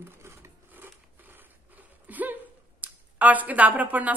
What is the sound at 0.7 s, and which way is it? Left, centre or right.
Scissors, right.